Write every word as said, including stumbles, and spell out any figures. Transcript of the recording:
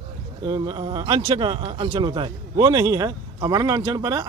अनशन अनशन होता है, वो नहीं है, अमरण अनशन पर है।